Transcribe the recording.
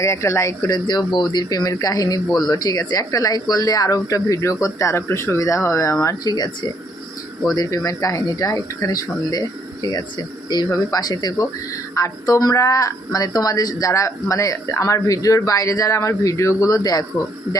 একটা লাইক করে দিও, বৌদির প্রেমের কাহিনী বললো, ঠিক আছে। একটা লাইক করলে আরও একটা ভিডিও করতে আরও একটু সুবিধা হবে আমার, ঠিক আছে। বৌদির প্রেমের কাহিনীটা একটুখানি শুনলে, ঠিক আছে। এইভাবে পাশে থেকো। আর তোমরা মানে তোমাদের যারা মানে আমার ভিডিওর বাইরে যারা আমার ভিডিওগুলো দেখো।